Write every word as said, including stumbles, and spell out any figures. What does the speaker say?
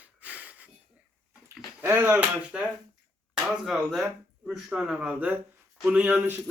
Evet arkadaşlar. Az kaldı. üç tane kaldı. Bunu yanlışlıkla